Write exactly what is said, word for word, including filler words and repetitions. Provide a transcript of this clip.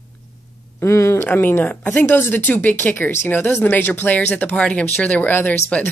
Mm, I mean, uh, I think those are the two big kickers. You know, those are the major players at the party. I'm sure there were others, but.